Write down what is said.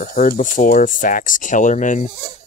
Heard before, Fax Kellerman.